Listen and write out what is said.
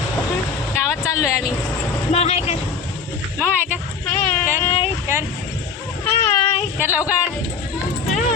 गावात चाललोय आम्ही. मग हाय कर. मग आहे का? हाय. कर. हाय. कर लवकर.